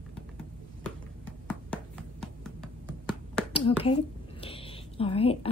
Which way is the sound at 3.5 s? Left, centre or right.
Centre.